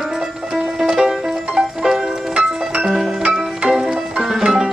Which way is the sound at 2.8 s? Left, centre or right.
Centre.